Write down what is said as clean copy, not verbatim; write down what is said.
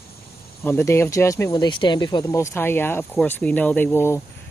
On the day of judgment, when they stand before the Most High Yah, of course, we know they will